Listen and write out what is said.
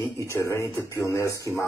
И червените пионерски.